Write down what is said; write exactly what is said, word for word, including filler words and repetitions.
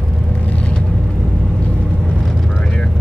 Right here.